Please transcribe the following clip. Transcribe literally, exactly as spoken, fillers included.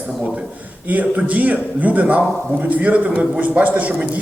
Роботи. І тоді люди нам будуть вірити, вони будуть бачити, що ми дійсно.